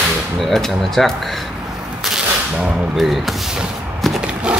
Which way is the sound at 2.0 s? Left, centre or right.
Centre.